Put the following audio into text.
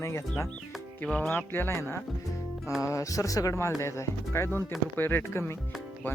घेतला की बाबा आपल्याला आहे ना सरसकट माल द्यायचा आहे. काय 2-3 रुपये रेट कमी पण.